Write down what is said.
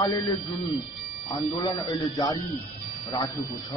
एमाले जुन आन्दोलन अहिले जारी राखेको छ।